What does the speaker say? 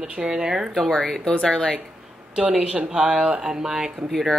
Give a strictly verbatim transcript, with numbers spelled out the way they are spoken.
The chair there. Don't worry, those are like donation pile and my computer.